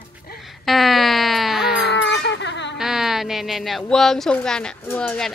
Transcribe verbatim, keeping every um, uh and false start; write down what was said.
À, à nè nè nè, quơ su ra nè, quơ ra nè.